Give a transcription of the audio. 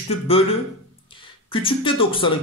Bölü küçükte 90'ın.